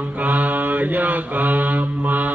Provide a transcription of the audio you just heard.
kāyakammaṃ